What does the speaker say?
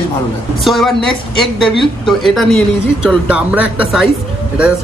ভালো লাগে। সো এবার next egg devil, তো এটা নিয়ে নিয়েছি। চল, আমরা একটা সাইজ, এটা।